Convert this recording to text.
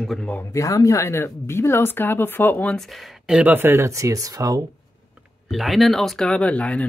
Guten Morgen. Wir haben hier eine Bibelausgabe vor uns, Elberfelder CSV, Leinenausgabe, Leinen.